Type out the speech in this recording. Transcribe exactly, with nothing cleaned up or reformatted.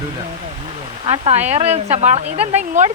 ആ ടയർ ഇതെന്താ ഇങ്ങോട്ട്?